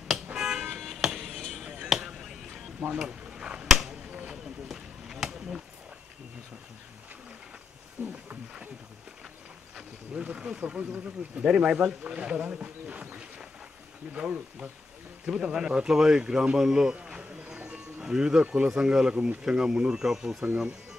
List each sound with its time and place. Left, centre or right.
0.3 s music: centre
0.7 s music: centre
1.6 s music: centre
3.0 s a sound: centre
8.0 s speech: right
10.2 s speech: right
17.6 s music: right
18.0 s speech: centre